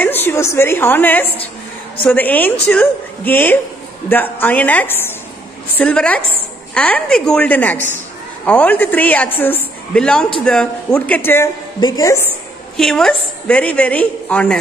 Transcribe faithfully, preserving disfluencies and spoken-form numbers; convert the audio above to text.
She was very honest. So the angel gave the iron axe, silver axe and the golden axe. All the three axes belonged to the woodcutter because he was very, very honest.